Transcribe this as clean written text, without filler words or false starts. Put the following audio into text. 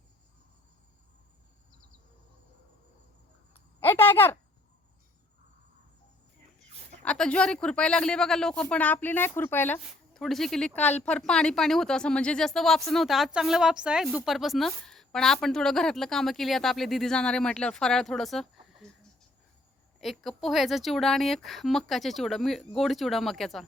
ए tiger, आता ज्वारी खुरपायला लागली बघा लोक, पण आपली नाही खुरपायला. थोडीशी केली. काल फार पाणी पाणी होतं असं, म्हणजे जास्त वापसं नव्हतं. आज चांगलं वापसं आहे दुपारपासनं, पण आपण थोडं घरातलं कामं केली. आता आपली दिदी जाणार आहे म्हटल्यावर फराळ थोडंसं, एक पोह्याचा चिवडा आणि एक मक्काचा चिवडा, मी गोड चिवडा मक्याचा.